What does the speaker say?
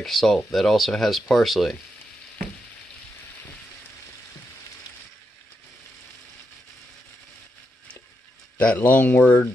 Salt that also has parsley. That long word